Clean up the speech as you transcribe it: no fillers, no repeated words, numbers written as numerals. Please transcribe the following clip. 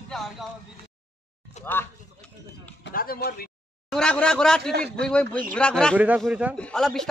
ঘূৰা, ঘূৰা, ঘূৰা, টিটি, ঘূৰি, ঘূৰি, ঘূৰা, ঘূৰা। ঘূৰি থাক, ঘূৰি থাক। অলপ।